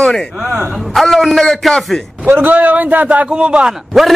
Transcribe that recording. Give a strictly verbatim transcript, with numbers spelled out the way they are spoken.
Allow naga kaafi. Wargooyow, intaan taa kuma baahna.